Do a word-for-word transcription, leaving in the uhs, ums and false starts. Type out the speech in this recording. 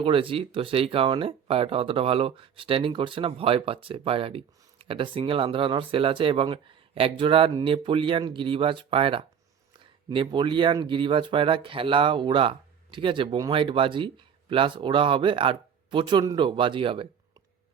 করেছি, তো সেই কারণে পায়রাটা অতটা ভালো স্ট্যান্ডিং করছে না, ভয় পাচ্ছে পায়রাটি। একটা সিঙ্গেল আন্ধ্রা নর সেল আছে এবং একজোড়া নেপোলিয়ান গিরিবাজ পায়রা, নেপোলিয়ান গিরিবাজ পায়রা খেলা ওড়া, ঠিক আছে, বোমহাইট বাজি প্লাস ওড়া হবে আর প্রচণ্ড বাজি হবে।